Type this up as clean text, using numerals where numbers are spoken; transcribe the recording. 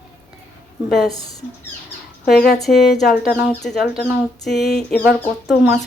ব্যাস হয়ে গেছে, জাল টানা হচ্ছে, জাল টানা হচ্ছে। এবার কত মাছ।